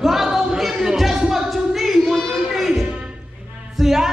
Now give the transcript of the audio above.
God gonna give you just what you need when you need it. See, I